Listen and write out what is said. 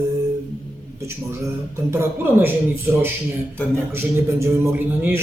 Być może temperatura na Ziemi wzrośnie, tak, że nie będziemy mogli na niej